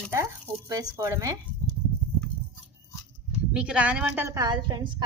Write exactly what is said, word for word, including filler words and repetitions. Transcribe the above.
ఉప్పు వేసుకోవడమే. మీకు రాని వంటలు కాదు ఫ్రెండ్స్.